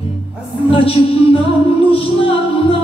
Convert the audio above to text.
А значит, нам нужна одна.